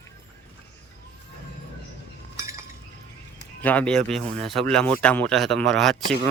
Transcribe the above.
જો આ બે ભેહું ને સબલા મોટા મોટા છે, તમારો હાથ છે.